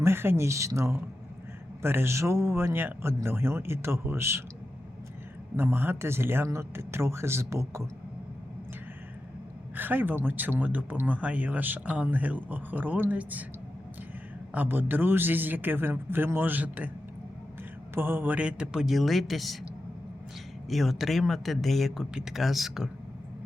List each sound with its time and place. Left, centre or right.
0.0 s speech: right
5.5 s speech: right
9.7 s speech: right
14.5 s speech: right
17.9 s a man's voice: right; by 19.5 s centre
20.7 s speech: centre